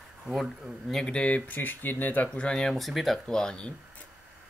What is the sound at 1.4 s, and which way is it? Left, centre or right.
Speech, left.